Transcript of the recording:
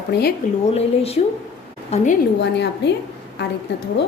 આપણે એક લુવો લઈ લઈશું અને લુવાને આપણે આ રીતના થોડો.